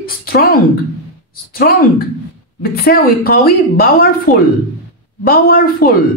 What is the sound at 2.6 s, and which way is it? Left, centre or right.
Speech, left.